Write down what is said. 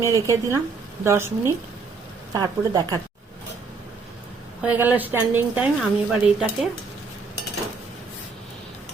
রেখে দিলাম 10 মিনিট, তারপরে দেখা হয়ে গেল স্ট্যান্ডিং টাইম। আমি এবার এইটাকে